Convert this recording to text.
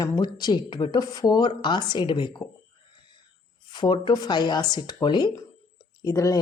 ಮುಚ್ಚಿ ಇಟ್ಬಿಟ್ಟು 4 ಅವರ್ಸ್ ಇಡಬೇಕು. 4 to 5 hours ಇಟ್ಕೊಳ್ಳಿ. ಇದರಲ್ಲೇ.